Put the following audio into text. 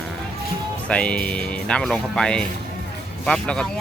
ใส่น้ำอัดลมเข้าไป ปั๊บแล้วก็